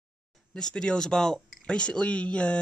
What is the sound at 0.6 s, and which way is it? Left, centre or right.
Speech, centre.